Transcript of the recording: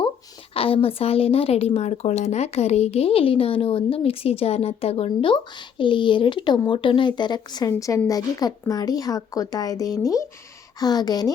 ಆ ಮಸಾಲೆನ ರೆಡಿ ಮಾಡ್ಕೊಳ್ಳೋಣ ಕರಿಗೆ. ಇಲ್ಲಿ ನಾನು ಒಂದು ಮಿಕ್ಸಿ ಜಾರ್ನ ತಗೊಂಡು ಇಲ್ಲಿ 2 ಟೊಮೊಟೊನ ಈ ಥರ ಸಣ್ಣ ಸಣ್ಣದಾಗಿ ಕಟ್ ಮಾಡಿ ಹಾಕ್ಕೋತಾ ಇದ್ದೀನಿ. ಹಾಗೆಯೇ.